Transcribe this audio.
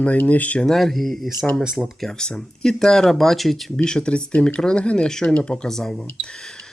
Найнижчі енергії і саме слабке все. І Тера бачить більше 30 мікрорентген, я щойно показав вам.